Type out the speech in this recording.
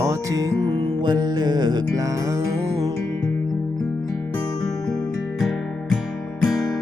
อถึงวันเลิกลา